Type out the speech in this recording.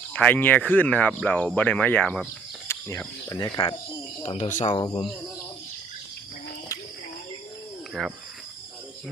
ถ่ายเงียขึ้นนะครับ เราบ่ได้มายามครับ นี่ครับบรรยากาศตอนเช้าๆครับผม นะครับ